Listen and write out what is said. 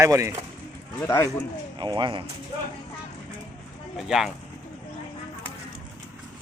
บ่นี่ ไม่ได้คุณ เอามา ไปย่าง